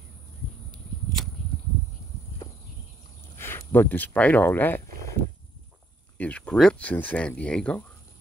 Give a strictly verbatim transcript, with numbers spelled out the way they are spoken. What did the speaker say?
But despite all that, it's Crips in San Diego.